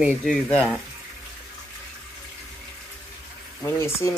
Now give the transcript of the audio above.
Me do that. When you see